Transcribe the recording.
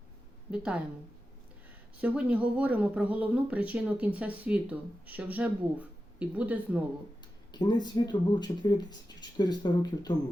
Вітаємо! Сьогодні говоримо про головну причину кінця світу, що вже був і буде знову. Кінець світу був 4400 років тому.